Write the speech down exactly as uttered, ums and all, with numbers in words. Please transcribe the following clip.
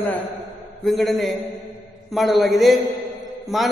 ವಿಂಗಡಣೆ ಮಾಡಲಾಗಿದೆ. ಮಾನವ.